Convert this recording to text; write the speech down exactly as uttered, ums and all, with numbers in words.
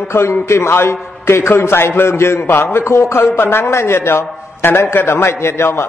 ឃើញគេមិនឲ្យគេឃើញផ្សែងភ្លើងយើងផង វាខួខើប៉ុណ្ណឹងណាញាតិញោម។ អាហ្នឹងគិតតែម៉េចញាតិញោម?